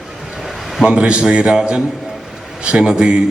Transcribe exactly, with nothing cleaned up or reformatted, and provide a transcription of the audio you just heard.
മന്ത്രി ശ്രീ രാജൻ, ശ്രീമതി.